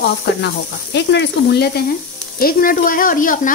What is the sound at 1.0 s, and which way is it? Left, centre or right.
Speech, left.